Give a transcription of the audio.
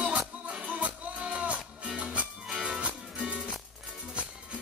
Cuba, Cuba, Cuba, Cuba.